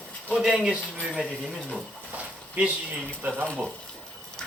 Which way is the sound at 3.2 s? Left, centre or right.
Right.